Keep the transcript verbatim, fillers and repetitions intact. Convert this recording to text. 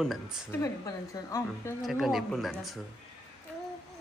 不能吃。这个你不能吃，嗯，这个你不能吃。